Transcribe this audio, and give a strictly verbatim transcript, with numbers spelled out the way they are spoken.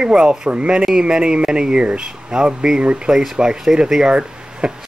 Well for many, many, many years. Now being replaced by state-of-the-art.